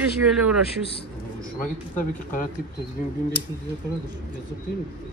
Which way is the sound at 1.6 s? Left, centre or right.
Left.